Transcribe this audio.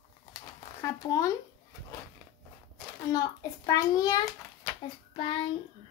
Japón. No, España. España.